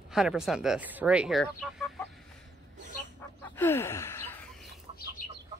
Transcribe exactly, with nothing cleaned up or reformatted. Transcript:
hundred percent this right here.